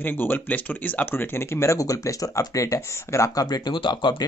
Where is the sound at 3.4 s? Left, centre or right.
Left.